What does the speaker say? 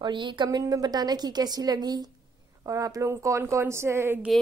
और ये कमेंट में बताना कि कैसी लगी और आप लोग कौन कौन से गेम।